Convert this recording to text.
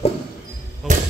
Hope.